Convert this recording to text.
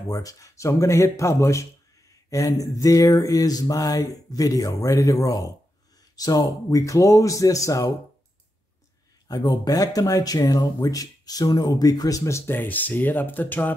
Works. So I'm going to hit publish, and there is my video ready to roll. So we close this out. I go back to my channel, which soon it will be Christmas Day. See it up the top.